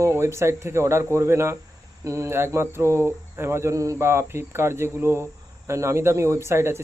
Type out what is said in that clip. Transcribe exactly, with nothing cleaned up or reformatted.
Website থেকে order করবে না। একমাত্র অ্যামাজন বা ফ্লিপকার্ট যেগুলো নামি দামি ওয়েবসাইট আছে।